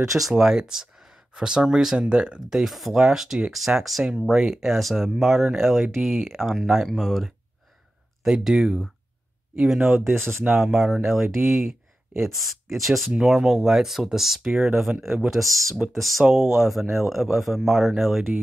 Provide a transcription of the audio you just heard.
They're just lights. For some reason, they flash the exact same rate as a modern LED on night mode. They do. Even though this is not a modern LED, it's just normal lights with the spirit of with the soul of a modern LED.